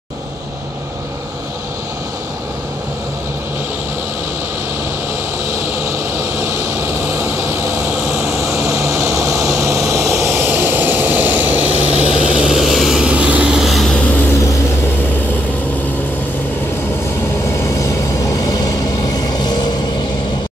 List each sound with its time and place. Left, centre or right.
5.6 s vehicle: right
8.1 s vehicle: centre
8.4 s vehicle: right; by 13.1 s centre
13.1 s vehicle: centre
18.3 s vehicle: left